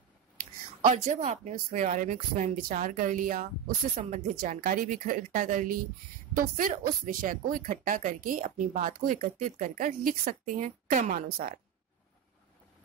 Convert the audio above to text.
और जब आपने उसके बारे में स्वयं विचार कर लिया, उससे संबंधित जानकारी भी इकट्ठा कर ली, तो फिर उस विषय को इकट्ठा करके अपनी बात को एकत्रित कर कर लिख सकते हैं क्रमानुसार।